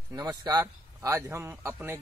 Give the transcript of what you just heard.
नमस्कार, आज हम अपने।